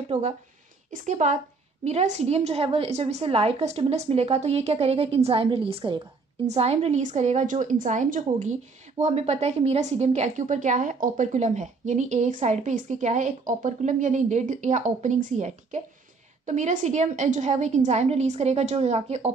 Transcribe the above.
होगा। इसके बाद मीरासीडियम जो है वो जब इसे लाइट का स्टिमुलस मिलेगा तो ये क्या करेगा, एक एंजाइम रिलीज करेगा। एंजाइम रिलीज करेगा, जो एंजाइम जो होगी वो हमें पता है कि मीरासीडियम के एग के ऊपर क्या है, ओपरकुलम है, यानी एक साइड पे इसके क्या है, एक ओपरकुलम यानी लिड या ओपनिंग सी है, ठीक है। तो मीरासीडियम जो है वो एक एंजाइम रिलीज करेगा जो जाके।